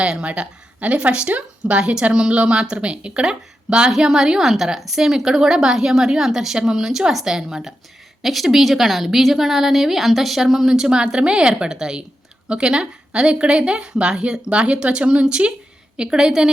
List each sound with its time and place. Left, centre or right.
0.0 s speech: right
1.8 s a woman's voice: centre